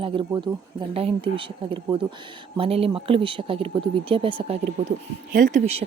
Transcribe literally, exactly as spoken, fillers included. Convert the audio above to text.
ಆಗಿರ್ಬೋದು, ಗಂಡ ಹೆಂಡತಿ ವಿಷಯಕ್ಕಾಗಿರ್ಬೋದು, ಮನೇಲಿ ಮಕ್ಕಳ ವಿಷಯಕ್ಕಾಗಿರ್ಬೋದು, ವಿದ್ಯಾಭ್ಯಾಸಕ್ಕಾಗಿರ್ಬೋದು, ಹೆಲ್ತ್ ವಿಷಯ.